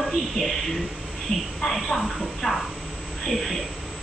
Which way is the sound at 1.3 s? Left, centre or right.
Left.